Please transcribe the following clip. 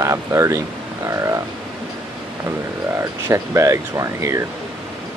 5:30. Our check bags weren't here.